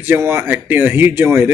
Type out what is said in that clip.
जेव्हा येते.